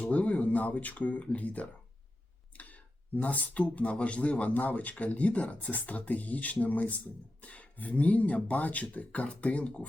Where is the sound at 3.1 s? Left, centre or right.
Left.